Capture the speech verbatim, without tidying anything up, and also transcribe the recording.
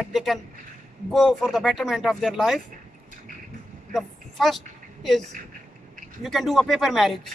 They can go for the betterment of their life. The first is you can do a paper marriage.